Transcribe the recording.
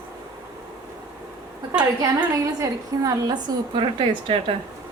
അപ്പോൾ കഴിക്കാനാണെങ്കിൽ ശരിക്കും നല്ല സൂപ്പർ ടേസ്റ്റ് ആട്ടോ.